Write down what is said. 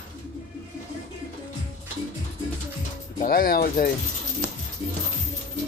Sacale la bolsa ahí.